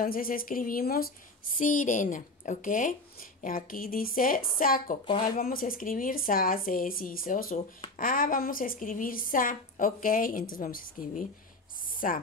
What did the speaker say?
Entonces escribimos sirena, ¿ok? Aquí dice saco. ¿Cuál vamos a escribir? Sa, se, si, so, su. Ah, vamos a escribir sa, ¿ok? Entonces vamos a escribir sa.